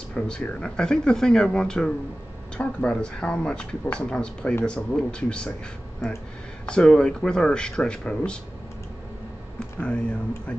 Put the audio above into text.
Pose here. And I think the thing I want to talk about is how much people sometimes play this a little too safe, right? So like with our stretch pose, I